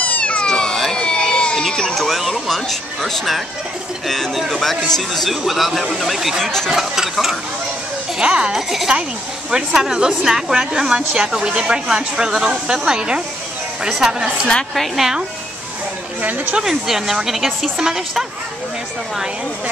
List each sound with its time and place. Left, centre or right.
0.0 s cat: left
0.5 s a sound: centre
2.0 s a sound: centre
2.4 s speech: centre
6.4 s speech: centre
6.7 s speech: centre
8.2 s a woman's voice: centre
16.2 s speech: right
16.5 s a woman's voice: centre